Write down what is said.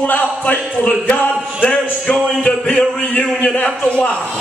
Out faithful to God, there's going to be a reunion after a while.